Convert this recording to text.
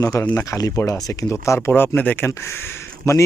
মনে করেন না খালি পড়া আছে, কিন্তু তারপরও আপনি দেখেন মানে।